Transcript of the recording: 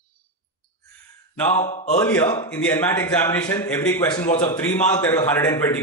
Now, earlier in the NMAT examination, every question was of 3 marks. There were 120